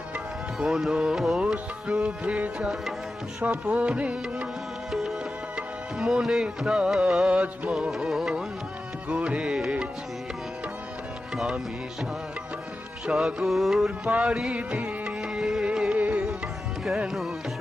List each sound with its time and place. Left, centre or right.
0.6 s music: centre
4.9 s music: centre; by 7.7 s right
7.7 s music: centre
9.0 s music: right
13.1 s music: centre
14.0 s music: centre
15.4 s music: centre
16.0 s music: right